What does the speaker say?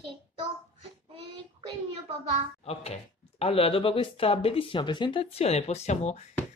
Questo è il mio papà. Ok, allora dopo questa bellissima presentazione possiamo